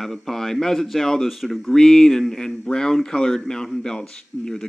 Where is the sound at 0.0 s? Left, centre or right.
Centre.